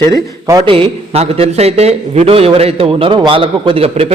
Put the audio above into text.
కాబట్టి నాకు తెలిసి అయితే విడో ఎవరైతే ఉన్నారో వాళ్ళకు కొద్దిగా ప్రిపేర్.